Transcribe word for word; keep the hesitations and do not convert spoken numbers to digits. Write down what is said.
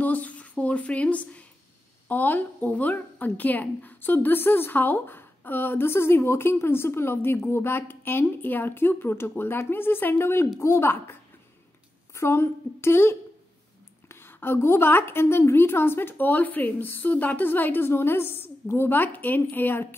Those four frames all over again. So this is how, uh, this is the working principle of the go back N A R Q protocol. That means the sender will go back from till uh, go back and then retransmit all frames. So that is why it is known as go back N A R Q.